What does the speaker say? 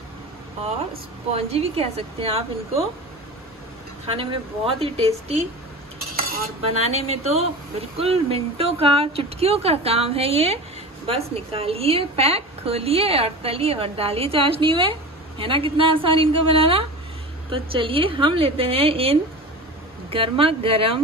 और स्पॉन्जी भी कह सकते हैं आप इनको। खाने में बहुत ही टेस्टी और बनाने में तो बिल्कुल मिनटों का, चुटकियों का काम है ये। बस निकालिए, पैक खोलिए और तलिए और डालिए चाशनी में। है ना कितना आसान इनको बनाना। तो चलिए हम लेते हैं इन गर्मा गर्म।